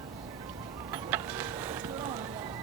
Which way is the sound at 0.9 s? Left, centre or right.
Centre.